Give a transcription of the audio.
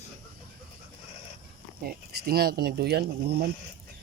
Eh, testingan nato nagduyan, magmuman.